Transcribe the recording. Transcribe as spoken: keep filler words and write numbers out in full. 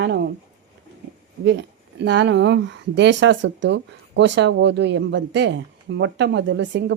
ನಾನು ವಿ ನಾನು ದೇಶ ಸುತ್ತು ಕೋಶ ಓದು ಎಂಬಂತೆ ಮೊಟ್ಟ ಮೊದಲು ಸಿಂಗ.